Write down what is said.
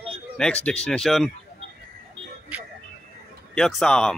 Next destination Yeoksam.